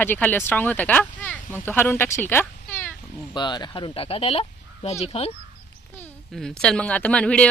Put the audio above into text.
भाजी खाल्ल्यावर स्ट्रॉंग होतं का? मग तू हरून टाकशील का? बरं, हरून टाका त्याला भाजी खाऊन. चल मग आता म्हण व्हिडिओ.